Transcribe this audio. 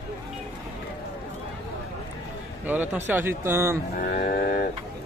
Agora estão se agitando.